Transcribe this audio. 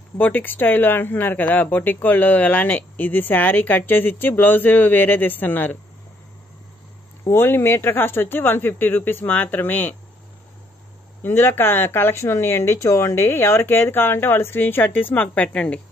Boutique style అంటున్నారు కదా, boutique వాళ్ళు ఎలానే ఇది శారీ కట్ చేసి ఇచ్చి బ్లౌజ్ వేరేది ఇస్తున్నారు. Only metre cost వచ్చి 150 రూపీస్ మాత్రమే. ఇందులో కలెక్షన్ ఉన్నాయండి, చూడండి. ఎవరికి ఏది కావాలంటే వాళ్ళు స్క్రీన్ షాట్ తీసి మాకు పెట్టండి.